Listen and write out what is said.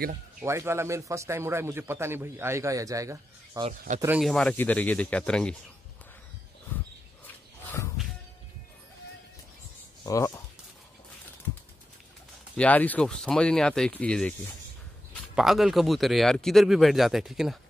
ठीक है ना। व्हाइट वाला mail first time उड़ा है, मुझे पता नहीं भाई आएगा या जाएगा। और अतरंगी हमारा किधर है, ये देखिए अतरंगी। ओह यार इसको समझ नहीं आता, एक ये देखिए पागल कबूतर है यार, किधर भी बैठ जाता है, ठीक है ना।